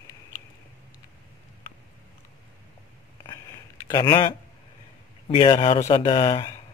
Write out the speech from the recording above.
Karena biar harus ada.